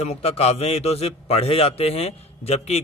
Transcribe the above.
मुक्तक काव्य हैं ये तो सिर्फ पढ़े जाते हैं, जबकि।